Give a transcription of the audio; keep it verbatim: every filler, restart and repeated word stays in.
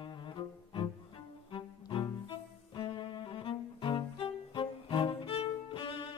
(no speech)